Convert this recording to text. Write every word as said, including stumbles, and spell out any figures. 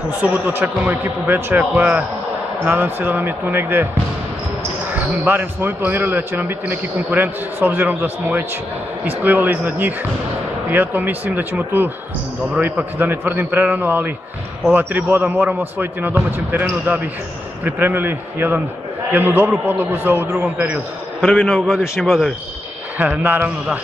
U subotu očekujemo ekipu Bečeja koja, nadam se da nam je tu negde, barem smo mi planirali da će nam biti neki konkurent, s obzirom da smo već isplivali iznad njih. I eto, mislim da ćemo tu, dobro, ipak da ne tvrdim prerano, ali ova tri boda moramo osvojiti na domaćem terenu da bi pripremili jedan, jednu dobru podlogu za u drugom periodu. Prvi novogodišnji bodovi. Naravno, da.